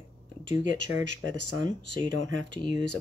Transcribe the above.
Do get charged by the sun, so you don't have to use a